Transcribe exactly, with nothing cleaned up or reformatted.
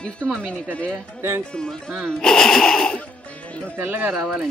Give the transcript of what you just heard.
Gift mummy నీకు అదే. Thanks అమ్మా. నువ్వు తెల్లగా రావాలని.